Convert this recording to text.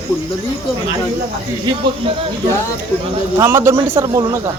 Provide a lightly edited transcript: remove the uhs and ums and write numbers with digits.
पुंडलिक वरदा आहे, त्या पुंडलिक थांबा 2 मिनिटं सर, बोलू नका.